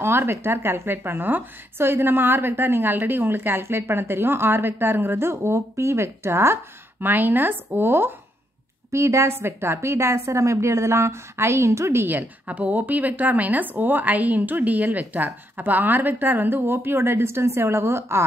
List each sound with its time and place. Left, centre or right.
0.0 s a woman's voice: right